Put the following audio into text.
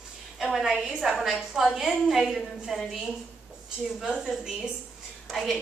And when I use that, when I plug in negative infinity to both of these, I get